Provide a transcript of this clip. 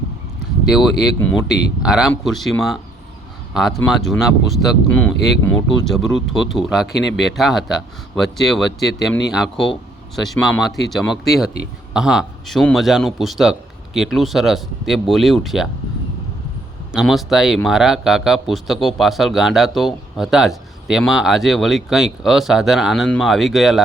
તેઓ એક મોટી આરામખુરશીમાં હાથમાં જૂના પુસ્તકનું એક મોટું જબરું થોથું રાખીને બેઠા હતા. વચ્ચે વચ્ચે તેમની આંખો ચશ્મામાંથી ચમકતી હતી. "અહા, શું મજાનું પુસ્તક! કેટલું સરસ!" તે બોલી ઊઠ્યા. અમસ્તાએ મારા કાકા પુસ્તકો પાછળ ગાંડા તો હતા જ, તેમાં આજે વળી કંઈક અસાધારણ આનંદમાં આવી ગયા.